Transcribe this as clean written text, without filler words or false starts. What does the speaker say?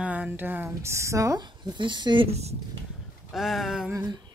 And so this is